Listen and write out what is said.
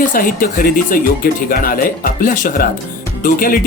साहित्य खरेदीचं योग्य ठिकाण आलंय आपल्या शहरात, डोकॅलिटी.